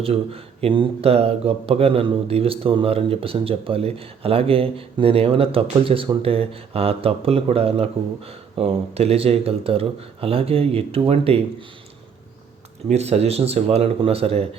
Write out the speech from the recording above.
ఇంత గొప్పగా నన్ను దీవిస్తూ ఉన్నారని చెప్పేసి అని చెప్పాలి. అలాగే నేను ఏమైనా తప్పులు చేసుకుంటే ఆ తప్పులు కూడా నాకు తెలియజేయగలుగుతారు. అలాగే ఎటువంటి మీరు సజెషన్స్ ఇవ్వాలనుకున్నా సరే.